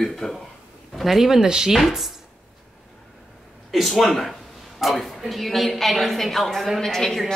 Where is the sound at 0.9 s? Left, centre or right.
Centre.